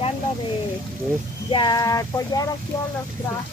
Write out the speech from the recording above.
De apoyar aquí a los trabajadores.